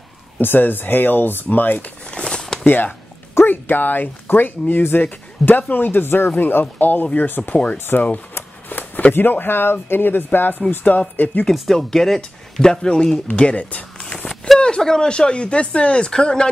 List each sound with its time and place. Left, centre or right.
0.4 s speech: left
2.2 s a sound: centre
2.6 s speech: left
7.7 s speech: left
8.4 s shuffling cards: left
9.1 s speech: left
10.9 s speech: left
11.7 s speech: centre
13.3 s speech: left
13.9 s a sound: left
14.9 s speech: left